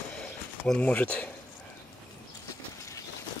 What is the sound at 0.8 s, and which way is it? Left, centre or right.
Speech, left.